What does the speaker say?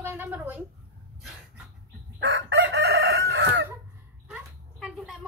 Đang đâm mà ruồi. Căn chúng ta.